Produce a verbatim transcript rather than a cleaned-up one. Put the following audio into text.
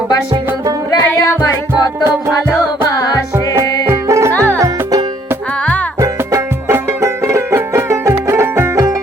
প্রবাসী বন্ধুরাই আমায় কত ভালোবাসে। আ।